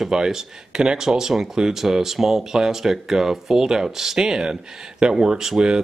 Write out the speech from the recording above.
Device, Kanex also includes a small plastic fold-out stand that works with